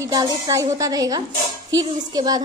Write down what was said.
डाल दे, फ्राई होता रहेगा। फिर उसके बाद।